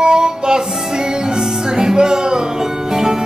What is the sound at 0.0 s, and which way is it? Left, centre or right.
Music, right.